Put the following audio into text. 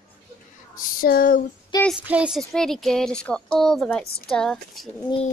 So this place is really good. It's got all the right stuff you need.